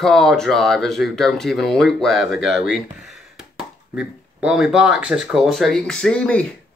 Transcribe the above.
Car drivers who don't even look where they're going. Well, my bike's is cool, so you can see me.